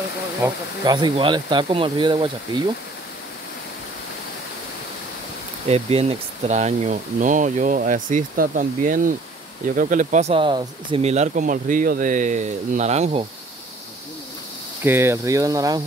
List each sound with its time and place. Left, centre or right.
0.4 s speech: centre
5.7 s speech: right
14.8 s speech: centre